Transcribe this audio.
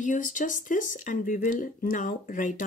Use just this and we will now write